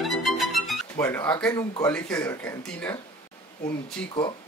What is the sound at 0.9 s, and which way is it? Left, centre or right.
Speech, centre.